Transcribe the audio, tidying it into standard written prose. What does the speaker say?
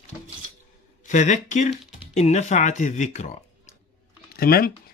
فذكر إن نفعت الذكرى. تمام؟